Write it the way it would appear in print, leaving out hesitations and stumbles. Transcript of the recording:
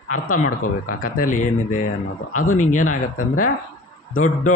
ಅರ್ಥ ಮಾಡ್ಕೋಬೇಕು ಆ ಕಥೆಯಲ್ಲಿ ಏನಿದೆ ಅನ್ನೋದು. ಅದು ನಿಂಗೆ ಏನಾಗುತ್ತೆ ಅಂದರೆ ದೊಡ್ಡ.